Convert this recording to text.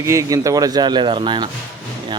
గింత కూడా చేయలేదారు నాయన.